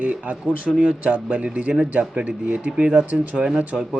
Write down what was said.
এই আকর্ষণীয় চাঁদবালি ডিজাইনের জাপটাটি দিয়ে। এটি পেয়ে যাচ্ছেন 6 আনা 6.